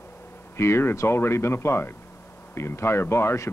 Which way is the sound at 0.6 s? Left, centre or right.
Left.